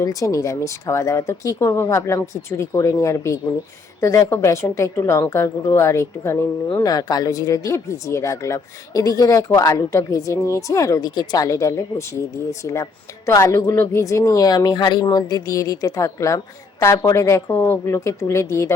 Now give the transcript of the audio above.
চলছে নিরামিষ খাওয়া দাওয়া। তো কী করবো ভাবলাম খিচুড়ি করে নিই আর বেগুনি। তো দেখো বেসনটা একটু লঙ্কার গুঁড়ো আর একটুখানি নুন আর কালো জিরে দিয়ে ভিজিয়ে রাখলাম। এদিকে দেখো আলুটা ভেজে নিয়েছি আর ওদিকে চালে ডালে বসিয়ে দিয়েছিলাম। তো আলুগুলো ভেজে নিয়ে আমি হাঁড়ির মধ্যে দিয়ে দিতে থাকলাম। তারপরে দেখো ওগুলোকে তুলে দিয়ে।